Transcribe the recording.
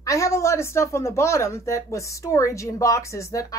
I have a lot of stuff on the bottom that was storage in boxes that